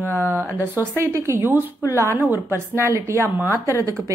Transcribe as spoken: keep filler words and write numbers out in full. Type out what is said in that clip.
அந்த சொசைட்டிக்கு யூஸ்ஃபுல்லான ஒரு பர்சனாலிட்டியாக மாற்றுறதுக்கு.